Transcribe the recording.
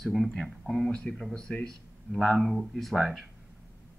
Segundo tempo, como eu mostrei para vocês lá no slide.